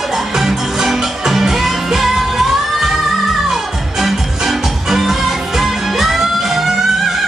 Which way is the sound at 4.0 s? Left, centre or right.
Centre.